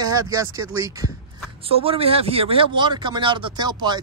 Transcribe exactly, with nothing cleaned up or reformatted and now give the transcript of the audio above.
Head gasket leak. So what do we have here? We have water coming out of the tailpipe.